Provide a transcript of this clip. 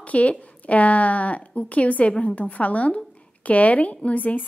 Que o que os Abraham estão falando? Querem nos ensinar.